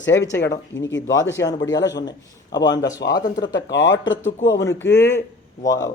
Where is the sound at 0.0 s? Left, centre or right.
Left.